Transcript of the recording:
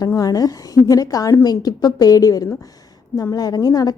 ഇറങ്ങുവാണ്. ഇങ്ങനെ കാണുമ്പോൾ എനിക്കിപ്പോൾ പേടി വരുന്നു. നമ്മൾ ഇറങ്ങി.